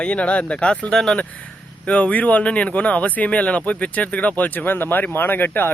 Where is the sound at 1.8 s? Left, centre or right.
Left.